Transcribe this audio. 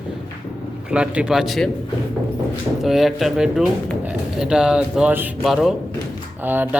ফ্ল্যাটটি পাচ্ছেন। তো একটা বেডরুম, এটা 10-12 আর।